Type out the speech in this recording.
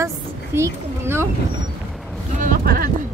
Sí, cómo no. No me va a parar.